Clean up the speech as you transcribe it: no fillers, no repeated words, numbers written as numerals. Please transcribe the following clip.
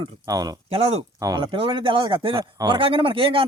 అవును. తెలదు. వాళ్ళ పిల్లలు అనేది తెలదు కదా. కొరకాగానే మనకి ఏం.